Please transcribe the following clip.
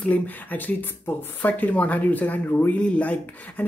Film. Actually, it's perfect in 100% and really like. And